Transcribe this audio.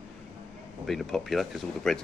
Been popular because all the bread's